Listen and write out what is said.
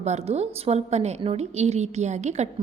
ಬಾರ್ದು, ಸ್ವಲ್ಪನೇ ನೋಡಿ ಈ ರೀತಿಯಾಗಿ ಕಟ್.